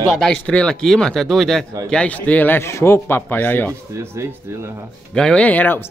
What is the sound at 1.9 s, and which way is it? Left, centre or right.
A man's voice, centre.